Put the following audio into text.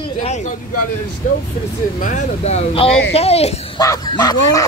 Just because you got it in the store, finna sit mine $1. Okay. You want it?